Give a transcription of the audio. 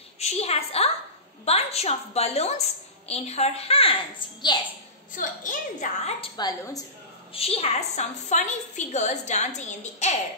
She has a bunch of balloons in her hands. Yes. So in that balloons, she has some funny figures dancing in the air.